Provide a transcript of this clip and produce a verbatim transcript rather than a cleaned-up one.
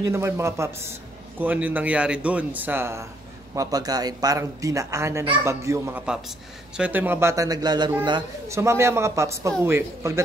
Yun naman mga paps, kung ano yung nangyari doon sa mga pagkain. Parang dinaanan ng bagyo mga paps. So ito yung mga bata naglalaro na. So mamaya mga paps, pag uwi, pagdating